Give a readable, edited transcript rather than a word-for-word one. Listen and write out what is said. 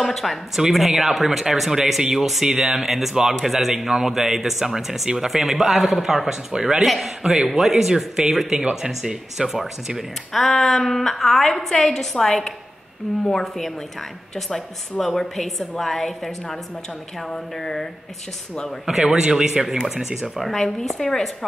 Much fun. So we've been hanging out pretty much every single day, so you will see them in this vlog because that is a normal day this summer in Tennessee with our family. But I have a couple power questions for you. Ready? Okay. Okay, what is your favorite thing about Tennessee so far since you've been here? I would say just like more family time. Just like the slower pace of life. There's not as much on the calendar. It's just slower. Okay, what is your least favorite thing about Tennessee so far? My least favorite is